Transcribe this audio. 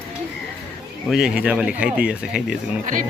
ওই যে হিজাব আলী খাইতেই আছে, খাইতেই আছে, কোনো খবর।